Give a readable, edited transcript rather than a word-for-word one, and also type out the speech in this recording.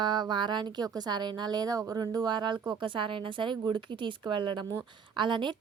వారానికి ఒకసారైనా లేదా 2 వారాలకు ఒకసారైనా సరే గుడికి తీసుకువెళ్ళడము. అలానే.